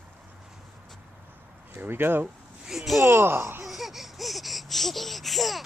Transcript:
Here we go. Whoa.